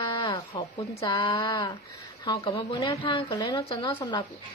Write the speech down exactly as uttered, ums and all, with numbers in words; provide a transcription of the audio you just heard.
ขอบคุณจ้า เฮากับมาเบิ่งแนวทางกันเลยเนาะจ้ะเนาะสำหรับ